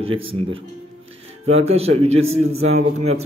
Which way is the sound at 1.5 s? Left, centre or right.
Right.